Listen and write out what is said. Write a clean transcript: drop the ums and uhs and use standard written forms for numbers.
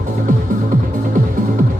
(no speech)